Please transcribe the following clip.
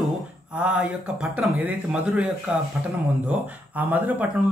ఆ యొక్క పట్టణం ఏదైతే మధుర యొక్క పట్టణం ఉందో ఆ మధుర పట్టణంలో.